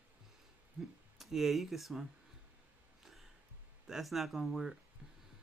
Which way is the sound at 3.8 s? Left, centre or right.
Centre.